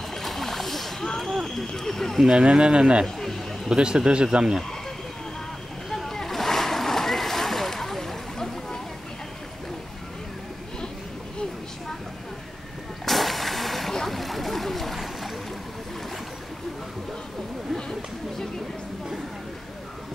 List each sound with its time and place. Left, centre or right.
0.1 s splash: centre
1.2 s a sound: centre
1.8 s speech: centre
2.3 s a man's voice: right
3.2 s a sound: centre
3.6 s a man's voice: centre
5.9 s splash: centre
13.0 s vehicle: centre
14.0 s a sound: centre